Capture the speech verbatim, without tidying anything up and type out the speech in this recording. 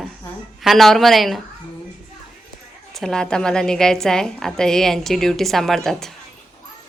हा नॉर्मल आहे ना? चला, आता मला निघायचं आहे. आता हे यांची ड्युटी सांभाळतात.